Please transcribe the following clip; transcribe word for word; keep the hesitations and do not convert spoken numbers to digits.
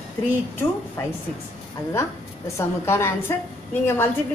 Three two five six. அதுதான் இந்த சம்முக்கான answer. நீங்கள் மல்டிப்ளி.